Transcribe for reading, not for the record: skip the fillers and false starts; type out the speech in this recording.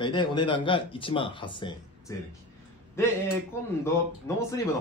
で、お値段が18,000円税抜きで、今度ノースリーブの